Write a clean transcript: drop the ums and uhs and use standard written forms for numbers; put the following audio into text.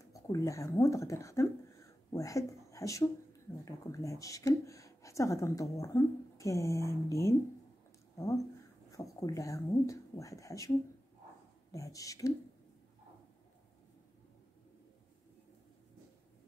كل عمود غادا نخدم واحد حشو، نوريكم على هذا الشكل حتى غادا ندورهم كاملين. فوق كل عمود واحد حشو على هذا الشكل.